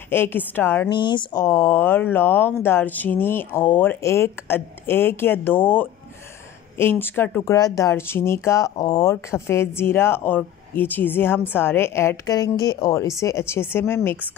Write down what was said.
एक स्टार अनीस और लौंग, दालचीनी और एक या 2 इंच का टुकड़ा दालचीनी का और सफ़ेद ज़ीरा और ये चीज़ें हम सारे ऐड करेंगे और इसे अच्छे से मैं मिक्स।